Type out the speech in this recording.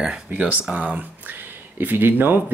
Because if you didn't know,